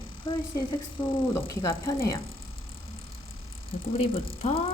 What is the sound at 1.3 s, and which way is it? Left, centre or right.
Speech, centre.